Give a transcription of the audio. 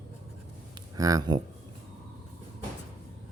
56